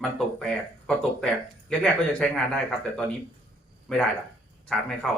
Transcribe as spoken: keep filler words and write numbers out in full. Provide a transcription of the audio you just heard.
มันตกแตกพอตกแตกแรกๆก็ยังใช้งานได้ครับ แต่ตอนนี้ ไม่ได้ละชาร์จไม่เข้า